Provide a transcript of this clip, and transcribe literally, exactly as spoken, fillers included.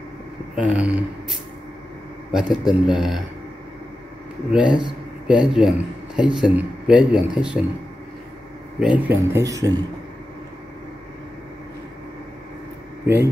Um, bài thuyết trình là presentation, presentation, presentation.